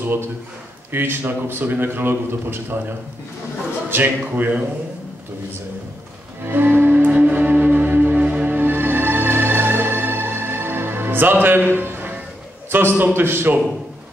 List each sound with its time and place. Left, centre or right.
0.9 s a man's voice: right
4.4 s a man's voice: right
6.4 s music: right
12.7 s a man's voice: right